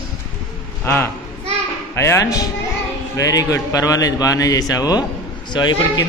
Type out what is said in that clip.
Ayansh very good, పర్వాలేదు బాగానే చేసావు. సో ఇప్పుడు కింద.